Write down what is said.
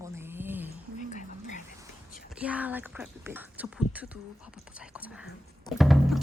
거네. Yeah, like a private beach. 저 보트도 봐봐, 다 자기 거잖아.